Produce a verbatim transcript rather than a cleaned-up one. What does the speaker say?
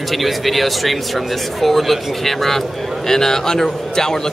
Continuous video streams from this forward-looking camera and uh, under downward-looking.